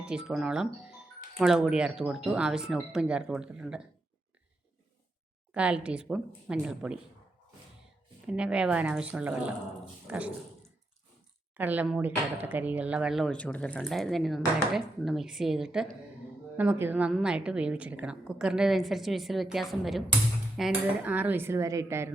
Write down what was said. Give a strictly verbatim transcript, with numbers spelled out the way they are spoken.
ടീസ്പൂണോളം മുളക് പൊടി ചേർത്ത് കൊടുത്തു. ആവശ്യത്തിന് ഉപ്പും ചേർത്ത് കൊടുത്തിട്ടുണ്ട്. കാൽ ടീസ്പൂൺ മഞ്ഞൾപ്പൊടി. പിന്നെ വേവാൻ ആവശ്യമുള്ള വെള്ളം, കഷ്ണം കടല മൂടി കിടക്കത്തക്ക രീതിയിലുള്ള വെള്ളം ഒഴിച്ച് കൊടുത്തിട്ടുണ്ട്. ഇതിന് നന്നായിട്ട് ഒന്ന് മിക്സ് ചെയ്തിട്ട് നമുക്കിത് നന്നായിട്ട് വേവിച്ചെടുക്കണം. കുക്കറിന്റെ ഇതനുസരിച്ച് വിസിൽ വ്യത്യാസം വരും. ഞാനിതൊരു ആറ് വിസിൽ വരെ ഇട്ടായിരുന്നു.